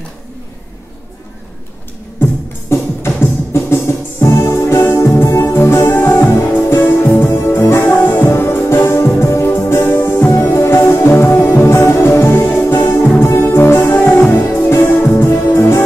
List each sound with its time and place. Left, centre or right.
2.7 s music: left